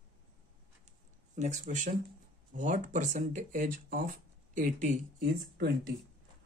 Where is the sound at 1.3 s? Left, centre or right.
Right.